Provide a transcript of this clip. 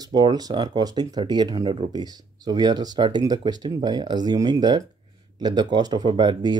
Balls are costing 3800 rupees. So we are starting the question by assuming that let the cost of a bat be